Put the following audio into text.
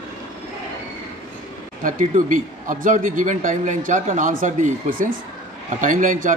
32B. Observe the given timeline chart and answer the questions. ఆ time line chart.